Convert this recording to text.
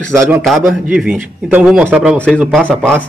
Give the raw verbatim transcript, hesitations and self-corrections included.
Precisar de uma tábua de vinte. Então vou mostrar para vocês o passo a passo.